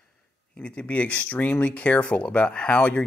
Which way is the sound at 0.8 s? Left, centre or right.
Left.